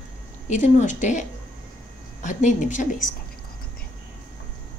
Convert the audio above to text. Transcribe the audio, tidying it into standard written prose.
ಇದನ್ನು ಅಷ್ಟೇ 15 ನಿಮಿಷ ಬೇಯಿಸ್ಕೊಳ್ಬೇಕಾಗತ್ತೆ.